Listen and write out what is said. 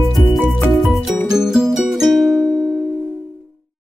(no speech)